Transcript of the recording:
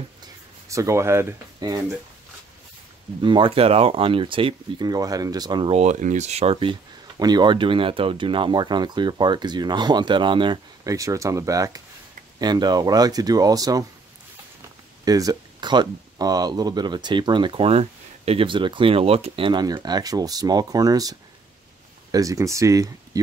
So go ahead and mark that out on your tape. You can go ahead and just unroll it and use a Sharpie. When you are doing that though, do not mark it on the clear part because you do not want that on there. Make sure it's on the back. And what I like to do also is cut a little bit of a taper in the corner. It gives it a cleaner look, and on your actual small corners, as you can see, you